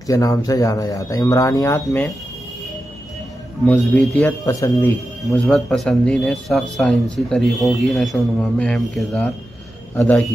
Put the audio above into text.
के नाम से जाना जाता है। इमरानियात में मुस्बत पसंदी ने सख्त साइंसी तरीक़ों की नशोनुमा में अहम किरदार अदा किया।